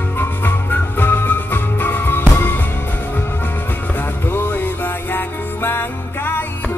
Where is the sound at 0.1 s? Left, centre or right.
Left.